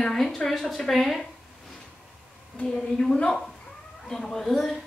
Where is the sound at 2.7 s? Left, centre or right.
Centre.